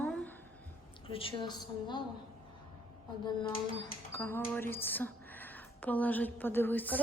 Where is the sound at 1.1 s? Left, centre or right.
Centre.